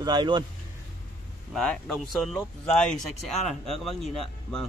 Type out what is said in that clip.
Dày luôn. Đấy, đồng sơn lốp dày sạch sẽ này. Đấy các bác nhìn ạ. Vâng.